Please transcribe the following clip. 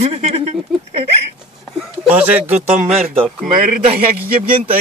Boże, go to merdo, kurwa. Merda jak jebnięta.